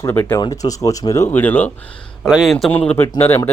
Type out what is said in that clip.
కూడా పెట్టామండి, చూసుకోవచ్చు మీరు వీడియోలో. అలాగే ఇంతకుముందు కూడా పెట్టినారు. ఎమ్మటే.